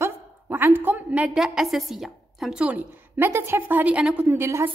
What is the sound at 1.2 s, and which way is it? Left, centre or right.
A woman's voice, centre.